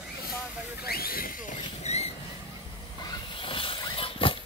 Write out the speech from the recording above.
Gefahren, weil hier ist auch so.